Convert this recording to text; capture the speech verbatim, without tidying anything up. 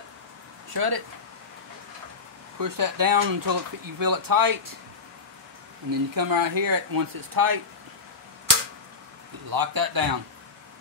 Shut it. Push that down until it, you feel it tight. And then you come right here, once it's tight, lock that down.